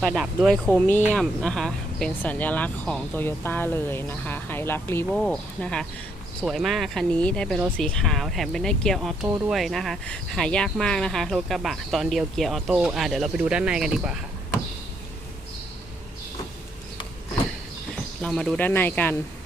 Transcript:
ประดับด้วยโครเมียมนะคะ เป็นสัญลักษณ์ของ Toyota เลยนะคะ Hilux Revo นะคะ สวยมากคันนี้ได้เป็นรถสีขาวแถมเป็นได้เกียร์ออโต้ด้วยนะคะ หายากมากนะคะ รถกระบะตอนเดียวเกียร์ออโต้เดี๋ยวเราไปดูด้านในกันดีกว่าค่ะ เรามาดูด้านในกัน